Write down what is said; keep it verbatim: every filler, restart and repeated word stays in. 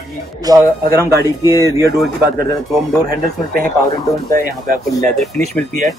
अगर हम गाड़ी के रियर डोर की बात करते हैं तो Chrome door handles मिलते हैं, पावर विंडो मिलता है, यहाँ पे आपको लेदर फिनिश मिलती है।